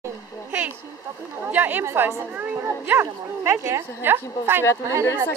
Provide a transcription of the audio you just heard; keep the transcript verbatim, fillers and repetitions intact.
Hey. Ja, ebenfalls. Ja, meld dich. Ja, fein.